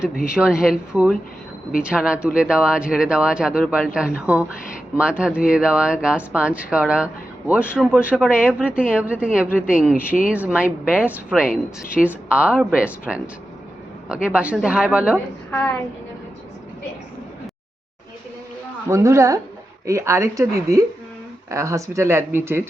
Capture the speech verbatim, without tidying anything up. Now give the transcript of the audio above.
ভীষণ হেল্পফুল। বিছানা তুলে দেওয়া, ঝেড়ে দেওয়া, চাদর পাল্টানো, মাথা ধুয়ে দেওয়া, গা স্পঞ্জ করা, ওয়াশরুম পরিষ্কার করা, everything, everything, everything. She is my best friend, she is our best friend. Okay, Basanti, hi বলো। হাই। বন্ধুরা, এই আরেকটা দিদি হসপিটালে অ্যাডমিটেড।